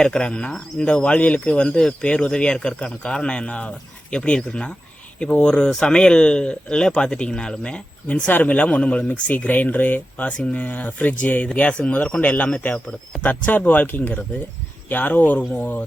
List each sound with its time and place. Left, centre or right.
0.0 s speech: centre; by 15.8 s left